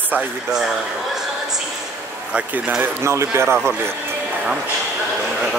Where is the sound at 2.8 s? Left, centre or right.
Right.